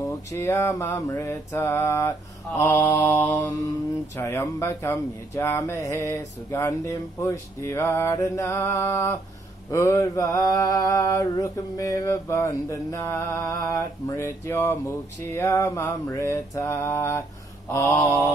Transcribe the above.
Mukshiyam Amrita. Om Trayambakam Yajamahe Sugandhim Pushtivardhana Urvarukamiva Bandhanat Mrityo Mukshiyam Amrita. Om.